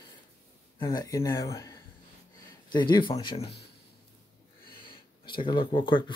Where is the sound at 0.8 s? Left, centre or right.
Centre.